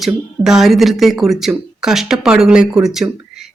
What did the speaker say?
ദാരിദ്ര്യത്തെക്കുറിച്ചും കഷ്ടപ്പാടുകളെക്കുറിച്ചും.